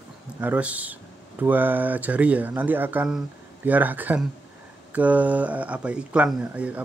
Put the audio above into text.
Harus dua jari ya, nanti akan diarahkan ke apa ya, iklan ya.